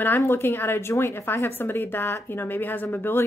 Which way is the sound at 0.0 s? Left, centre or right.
Left.